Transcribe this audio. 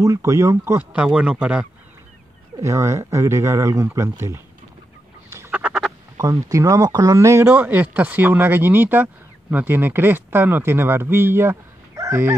Coyonco, está bueno para agregar algún plantel. Continuamos con los negros. Esta sí es una gallinita, no tiene cresta, no tiene barbilla.